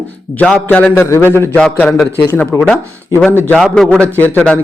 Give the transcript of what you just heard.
Job calendar, revised job calendar చేసినప్పుడు కూడా ఇవన్నీ జాబ్లో కూడా చేర్చడానికి.